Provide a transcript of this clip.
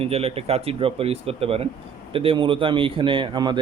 চাইলে একটা কাঁচি ড্রপার ইউজ করতে পারেন। এটা দিয়ে মূলত আমি এখানে আমাদের।